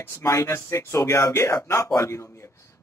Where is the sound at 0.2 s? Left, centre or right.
Left.